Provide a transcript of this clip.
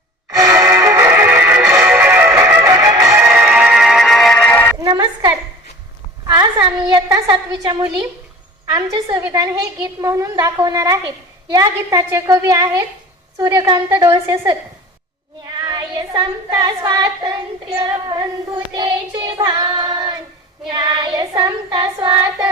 नमस्कार. आज आम्ही इयत्ता सातवीच्या मुली आमचे संविधान हे गीत म्हणून दाखवणार आहेत. या गीताचे कवी आहेत सूर्यकांत डोळसे सर. न्याय, समता, स्वातंत्र्य, बंधुतेचे भान, न्याय, समता, स्वातंत्र्य.